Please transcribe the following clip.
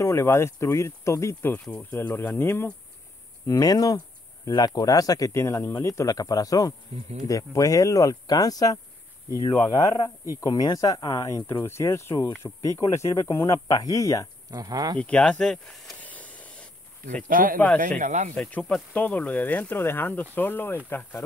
Le va a destruir todito el organismo, menos la coraza que tiene el animalito, la caparazón. Después él lo alcanza y lo agarra y comienza a introducir su pico, le sirve como una pajilla. Ajá. Y que hace, se chupa todo lo de adentro, dejando solo el cascarón.